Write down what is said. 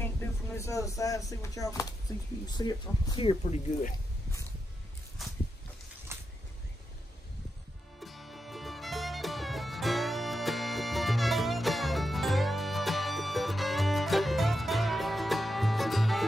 Can't do from this other side. See what y'all see. You can see it from here pretty good.